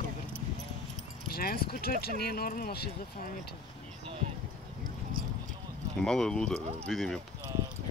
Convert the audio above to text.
Žensko, čoveče, nije normalno, šizofreničar. Malo je luda, da vidim ja.